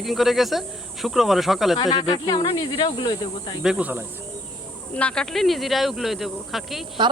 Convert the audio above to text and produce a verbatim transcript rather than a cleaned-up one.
করে গেছে শুক্রবারে সকালে। না কাটলে আমরা নিজেরা উগলোই দেবো, তাই বেকু চালাইছে। না কাটলে নিজেরাই উগলোই দেবো খাকি।